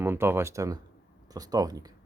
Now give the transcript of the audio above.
Montować ten prostownik.